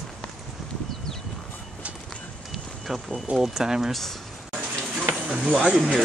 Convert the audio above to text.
Couple old timers. I'm vlogging here.